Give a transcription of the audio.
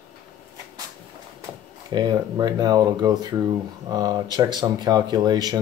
Okay, right now it'll go through checksum calculation.